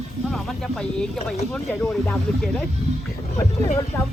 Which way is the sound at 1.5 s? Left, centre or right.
Centre.